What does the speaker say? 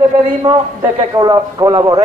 Te pedimos de que colaboréis.